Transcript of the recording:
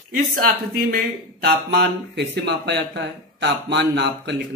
इस आकृति में तापमान कैसे मापा जाता है, तापमान नाप कर लिखना।